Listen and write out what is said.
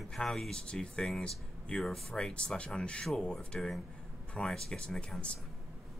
Empower you to do things you are afraid slash unsure of doing prior to getting the cancer.